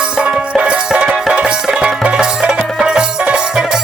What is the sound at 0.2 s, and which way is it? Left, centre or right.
Music, centre.